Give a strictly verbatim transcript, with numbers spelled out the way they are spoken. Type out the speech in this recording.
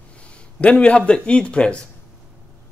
Then we have the Eid prayers.